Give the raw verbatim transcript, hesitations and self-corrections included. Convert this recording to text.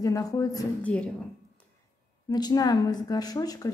где находится дерево. Начинаем мы с горшочка.